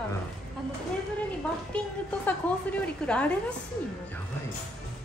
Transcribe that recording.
あのテーブルにマッピングとさ、コース料理来るあれらしいよ。やばい。